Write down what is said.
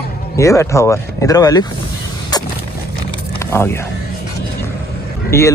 ये बैठा हुआ है इधर, एलिफ आ गया। ये।